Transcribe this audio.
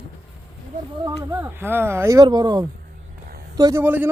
এবার বড় হবে না? হ্যাঁ, এইবার বড় হবে। তো এই যে বলেছিলাম।